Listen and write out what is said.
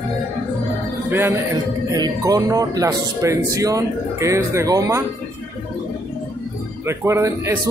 Vean el cono, la suspensión que es de goma. Recuerden, es